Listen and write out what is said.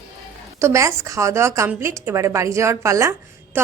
তো ব্যাস, খাওয়া দাওয়া কমপ্লিট, এবারে বাড়ি যাওয়ার পালা। তো।